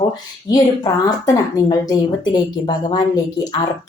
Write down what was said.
ഈ ഒരു പ്രാർത്ഥന നിങ്ങൾ ദൈവത്തിലേക്ക്, ഭഗവാനിലേക്ക്.